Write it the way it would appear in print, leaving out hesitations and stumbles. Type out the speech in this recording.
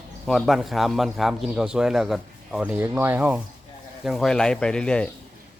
ฮอดบ้านขามบ้านขามกินข้าวสวยแล้วก็เอานี่อีกน้อยเฮา จังค่อยไหลไปเรื่อยๆ